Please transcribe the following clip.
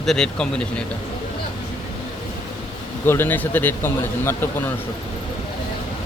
Red combination, এটা গোল্ডেনের সাথে রেড কম্বিনেশন, মাত্র 1500।